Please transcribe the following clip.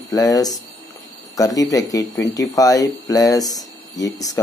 Plus curly bracket 25 plus ये इसका।